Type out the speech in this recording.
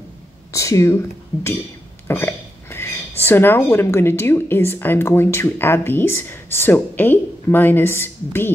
2D. Okay, so now what I'm going to do is I'm going to add these. So A minus B.